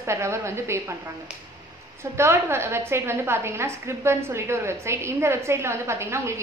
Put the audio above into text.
Per hour வந்து பே பண்ணுறாங்க. So third website வந்து பார்த்தீங்கன்னா ஸ்கிரிப்பர்னு சொல்லிட்டு ஒரு வெப்சைட். இந்த வெப்சைட்டில் வந்து பார்த்தீங்கன்னா உங்களுக்கு